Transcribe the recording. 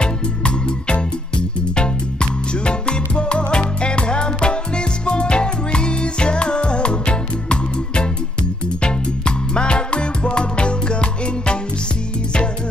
To be poor and humble is for a reason. My reward will come in due season.